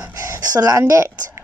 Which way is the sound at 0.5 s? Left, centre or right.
Right.